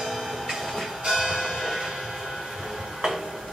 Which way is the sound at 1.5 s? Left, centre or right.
Centre.